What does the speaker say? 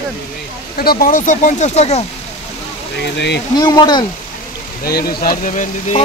এটা 1250 টাকা, new model.